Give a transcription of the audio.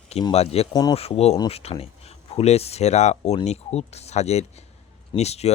কিংবা যে কোনো শুভ অনুষ্ঠানে ফুলের সেরা ও নিখুঁত সাজের নিশ্চয়।